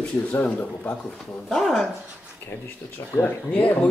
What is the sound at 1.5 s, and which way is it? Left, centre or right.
Speech, centre.